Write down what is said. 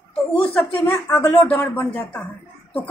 तो उस सब चीज में अगलो डांड बन जाता है। तो।